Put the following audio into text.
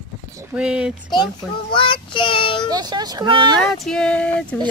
Wait. Thanks for watching. Subscribe. No, not yet.